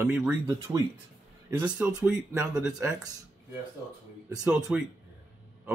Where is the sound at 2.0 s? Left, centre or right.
Centre.